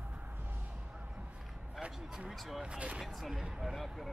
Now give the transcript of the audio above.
Actually, 2 weeks ago, I hit somebody, an outfielder.